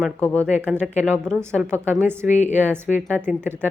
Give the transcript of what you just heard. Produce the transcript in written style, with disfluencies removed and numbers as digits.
ಮಾಡ್ಕೋಬೋದು. ಯಾಕಂದರೆ ಕೆಲವೊಬ್ಬರು ಸ್ವಲ್ಪ ಕಮ್ಮಿ ಸ್ವೀಟ್ನ ತಿಂತಿರ್ತಾರೆ.